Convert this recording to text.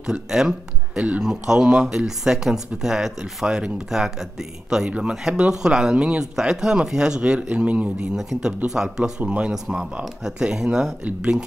ال amp، المقاومة، ال seconds بتاعه ال firing بتاعك قد إيه. طيب لما نحب ندخل على ال menus بتاعتها ما فيهاش غير المنيو دي، انك انت بتدوس على ال plus وال minus مع بعض، هتلاقي هنا ال blink.